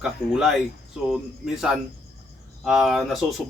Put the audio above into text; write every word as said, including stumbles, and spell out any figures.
Kakulay. So minsan uh, nasusub.